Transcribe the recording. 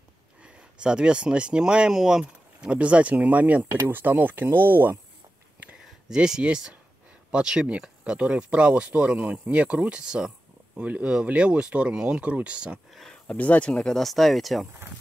Соответственно, снимаем его. Обязательный момент при установке нового. Здесь есть подшипник, который в правую сторону не крутится, в левую сторону он крутится. Обязательно, когда ставите